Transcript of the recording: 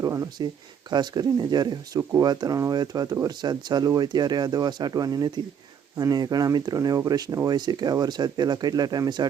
કરવાનો છે. ખાસ કરીને જ્યારે સૂકું વાતાવરણ હોય અથવા તો વરસાદ ચાલુ હોય ત્યારે આ દવા છાંટવાની નથી. અને ઘણા મિત્રોને એવો પ્રશ્ન હોય છે કે આ વરસાદ પહેલાં કેટલા ટાઈમે છાંટવાની?